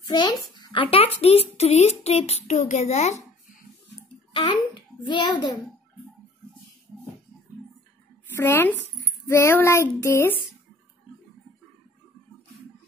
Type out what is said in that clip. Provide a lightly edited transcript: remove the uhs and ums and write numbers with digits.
Friends, attach these three strips together and wave them. Friends, wave like this.